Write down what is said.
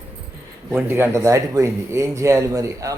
1 గంట దాటిపోయింది. ఏం చేయాలి మరి?